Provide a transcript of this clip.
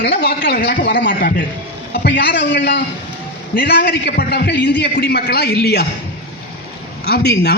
வாக்காளர்களாக வரமாட்டார்கள். அப்ப யார் அவங்கெல்லாம்? நிராகரிக்கப்பட்டவர்கள் இந்திய குடிமக்களா இல்லையா அப்படின்னா?